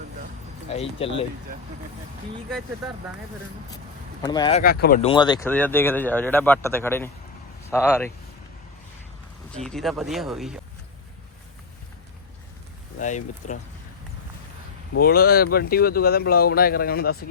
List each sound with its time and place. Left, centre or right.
0.7 s speech: left
4.2 s speech: centre
4.6 s speech: left
5.0 s speech: centre
9.6 s speech: centre
13.0 s speech: left
14.9 s speech: left